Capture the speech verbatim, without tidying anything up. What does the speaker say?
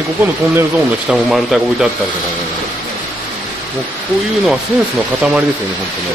ここのトンネルゾーンの下も丸太が置いてあったりとかね。もうこういうのはセンスの塊ですよね、本当ね。